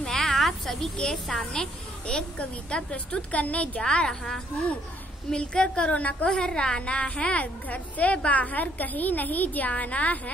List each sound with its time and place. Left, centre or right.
0.0 s a sound: centre
1.0 s a woman's voice: centre; by 3.8 s left
3.8 s a woman's voice: centre